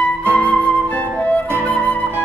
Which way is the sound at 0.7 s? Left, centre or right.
Left.